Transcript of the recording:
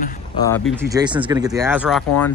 BBT Jason's gonna get the ASRock one.